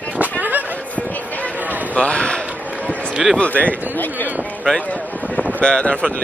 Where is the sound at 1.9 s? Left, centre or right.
Left.